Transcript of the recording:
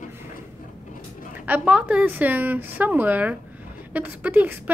I bought this in somewhere. It was pretty expensive.